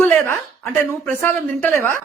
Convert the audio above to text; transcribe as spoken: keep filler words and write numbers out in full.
లేదా అంటే నువ్వు ప్రసాదం తింటలేవా?